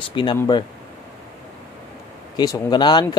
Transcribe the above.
SP number. Okay, so kung ganahan ka.